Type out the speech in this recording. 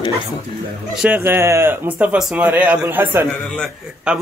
Cheikh Mustafa Sumare, Abul Hasan.